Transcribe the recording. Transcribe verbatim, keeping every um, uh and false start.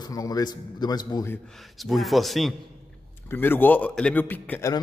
Alguma vez deu uma esburri, esborrifou assim. Primeiro gol, ele é meio picante, era.